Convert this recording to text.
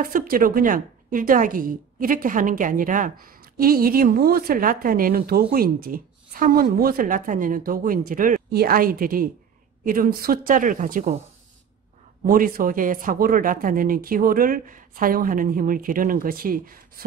학습지로 그냥 1 더하기 2 이렇게 하는 게 아니라 이 1이 무엇을 나타내는 도구인지, 3은 무엇을 나타내는 도구인지를 이 아이들이 이런 숫자를 가지고 머릿속에 사고를 나타내는 기호를 사용하는 힘을 기르는 것이.